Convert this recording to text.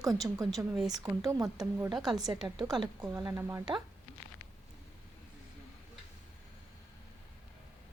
కొంచెం కొంచెం వేసుకుంటూ మొత్తం కూడా కలిసేటట్టు కలుపుకోవాలన్నమాట.